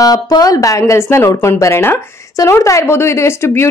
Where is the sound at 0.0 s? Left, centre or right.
Left.